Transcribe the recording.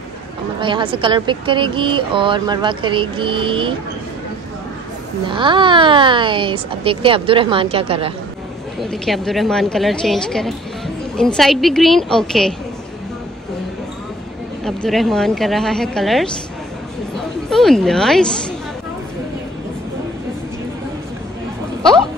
मरवा यहाँ से कलर पिक करेगी और मरवा करेगी। नाइस। अब देखते हैं अब्दुल रहमान क्या कर रहा है। तो देखिए अब्दुल रहमान कलर चेंज कर रहा है। इनसाइड भी ग्रीन। ओके, अब्दुल रहमान कर रहा है कलर्स। Oh nice. ओ।